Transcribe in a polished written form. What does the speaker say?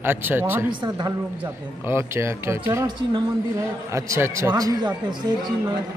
अच्छा। वहाँ भी श्रद्धालु लोग जाते हैं। Okay okay. चरण चिन्ह मंदिर है। अच्छा। वहाँ भी जाते हैं, शेर चिन्ह है।